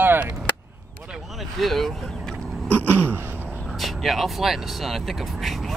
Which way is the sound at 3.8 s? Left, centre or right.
Centre.